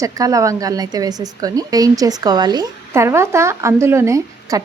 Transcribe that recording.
చెక్క లవంగాలను అయితే వేసేసుకొని వేయించేసుకోవాలి. తర్వాత అందులోనే కట్